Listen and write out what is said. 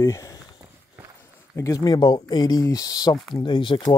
It gives me about 80 something, 86